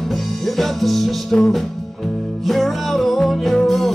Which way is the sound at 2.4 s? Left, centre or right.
Centre.